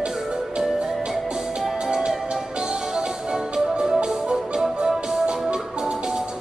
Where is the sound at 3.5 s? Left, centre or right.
Centre.